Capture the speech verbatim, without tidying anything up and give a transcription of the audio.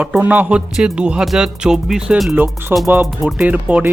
ঘটনা হচ্ছে, দু হাজার চব্বিশের লোকসভা ভোটের পরে।